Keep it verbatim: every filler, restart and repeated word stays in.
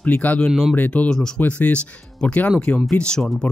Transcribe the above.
Explicado en nombre de todos los jueces por qué ganó Keone Pearson, por